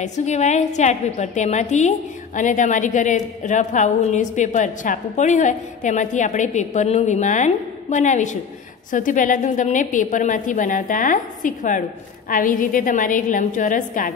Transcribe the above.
શું કહેવાય? Chart paper. તેમાંથી અને તમારી ઘરે રફ આવું ન્યૂઝપેપર છાપું પડ્યું હોય તેમાંથી આપણે પેપરનું વિમાન બનાવીશું. સૌથી પહેલાં તો હું તમને પેપરમાંથી બનાવતા શીખવાડું. આવી રીતે તમારે એક લંબચોરસ કાગળ.